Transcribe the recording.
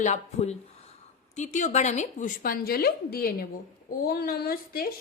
গোলাপ ফুল। তৃতীয়বার আমি পুষ্পাঞ্জলি দিয়ে নেব। ওম নমস্তে।